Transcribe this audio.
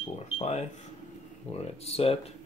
4, 5. We're at set.